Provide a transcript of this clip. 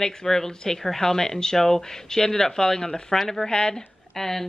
Were able to take her helmet and show she ended up falling on the front of her head and